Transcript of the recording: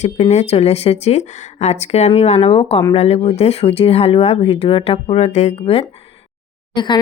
Recipe নিয়ে চলে এসেছি। আজকে আমি বানাবো কমলা লেবু দিয়ে সুজির হালুয়া। ভিডিওটা পুরো দেখবেন। এখানে।